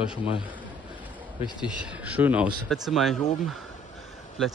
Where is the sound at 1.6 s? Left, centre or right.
Centre.